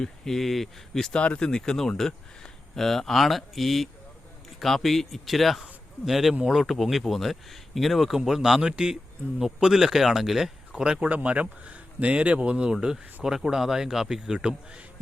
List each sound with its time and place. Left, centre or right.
0.0 s speech: centre
1.2 s speech: centre